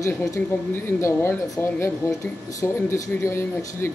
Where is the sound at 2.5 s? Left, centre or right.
Left.